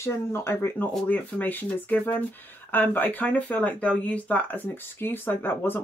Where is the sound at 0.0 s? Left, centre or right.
Left.